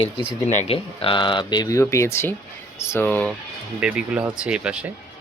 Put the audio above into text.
এর কিছুদিন আগে বেবিও পেয়েছি। সো বেবিগুলো হচ্ছে এই পাশে।